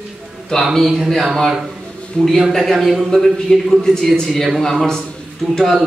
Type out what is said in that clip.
তো আমি এখানে আমার পোডিয়ামটাকে আমি এমনভাবে ক্রিয়েট করতে চেয়েছি এবং আমার টোটাল।